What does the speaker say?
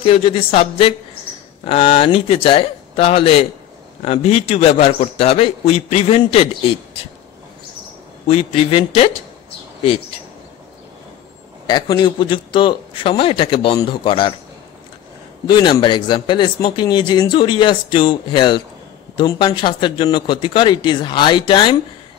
কেউ যদি সাবজেক্ট নিতে চায়, তাহলে V2 ব্যবহার করতে হবে। We prevented it, we prevented it. এখনই উপযুক্ত সময় এটাকে বন্ধ করার। 2 number example, smoking is injurious to health. ধূমপান স্বাস্থ্যের জন্য ক্ষতিকর। It is high time.